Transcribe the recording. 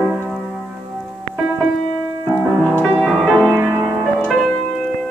(no speech)